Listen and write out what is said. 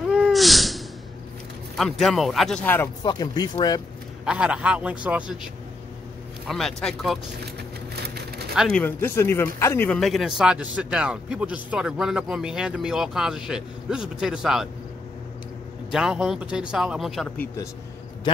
I'm demoed. I just had a fucking beef rib. I had a hot link sausage. I'm at Ted Cook's. I didn't even make it inside to sit down. People just started running up on me, handing me all kinds of shit. This is potato salad. Down home potato salad. I want y'all to peep this.